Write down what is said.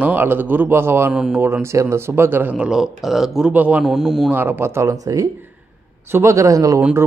அல்லது குரு பகவானுடன் சேர்ந்த சுப கிரகங்களோ, அதாவது குரு பகவான் 1, 3, 6 பார்த்தாலும் சரி, சுப கிரகங்கள் 1,